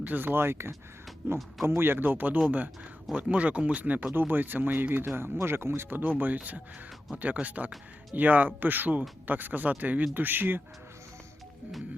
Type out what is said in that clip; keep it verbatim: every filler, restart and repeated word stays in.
Дизлайки. Ну, кому як до вподоби. От, може, комусь не подобається мої відео, може, комусь подобаються. От якось так. Я пишу, так сказати, від душі.